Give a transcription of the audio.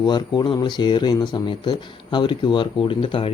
QR code നമ്മൾ share ചെയ്യുന്ന സമയത്ത് ആ ഒരു QR കോഡിന്റെ താഴെ.